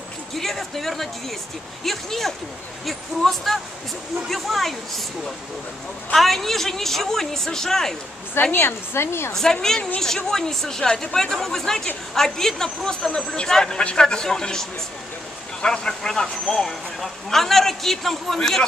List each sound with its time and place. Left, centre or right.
0.4 s a sound: centre
1.9 s speech: centre
8.4 s a woman's voice: left
9.3 s speech: centre